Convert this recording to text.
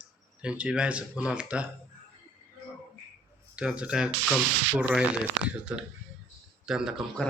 त्यांची व्यायचा फोन आलता. त्यांचं काय काम पूर्ण राहिलं आहे कसं तर त्यांना काम करा.